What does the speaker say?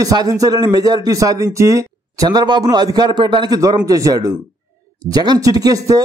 సాధించలేని majority సాధించి చంద్రబాబును అధికారపీఠానికి దూరం చేశాడు. జగన్ చిటికేస్తే